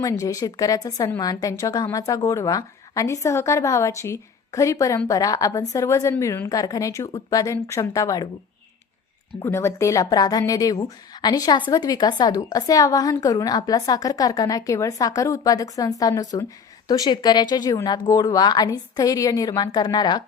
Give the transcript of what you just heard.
म्हणजे शेतकऱ्याचा सन्मान, त्यांच्या घामाचा गोडवा आणि सहकार भावाची खरी परंपरा. आपण सर्वजण मिळून कारखान्याची उत्पादन क्षमता वाढवू, गुणवत्तेला प्राधान्य देऊ आणि शाश्वत विकास साधू, असे आवाहन करून आपला साखर कारखाना केवळ साखर उत्पादक संस्था नसून तो शेतकऱ्याच्या जीवनात गोडवा आणि स्थैर्य निर्माण करणारा.